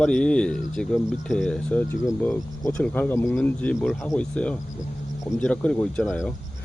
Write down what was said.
마리 지금 밑에서 지금 뭐 꽃을 갉아먹는지 뭘 하고 있어요. 꼼지락거리고 있잖아요.